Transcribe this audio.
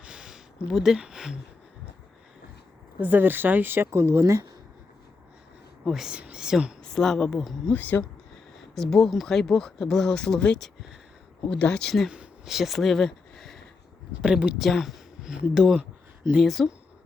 Буде завершаюча колони. Ось, все, слава Богу. Ну все, з Богом, хай Бог благословить удачне, щасливе прибуття до низу.